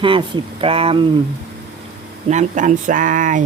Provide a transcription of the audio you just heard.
50 กรัม น้ำตาลทราย